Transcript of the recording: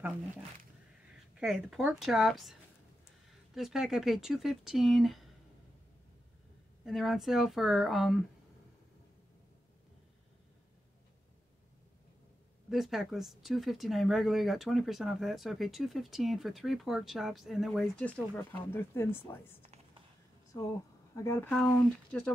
Pound and a half. Okay, the pork chops. This pack I paid $2.15, and they're on sale for this pack was $2.59 regular. You got 20% off that, so I paid $2.15 for 3 pork chops, and it weighs just over a pound. They're thin sliced. So I got a pound, just over.